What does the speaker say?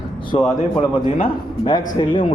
So அதே போல் பார்த்தீங்கன்னா back சைட்லேயும்.